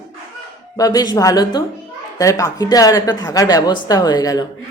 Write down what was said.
বা বেশ ভালো তো, তাহলে পাখিটার একটা থাকার ব্যবস্থা হয়ে গেল।